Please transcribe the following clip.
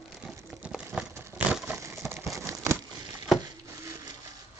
(no speech)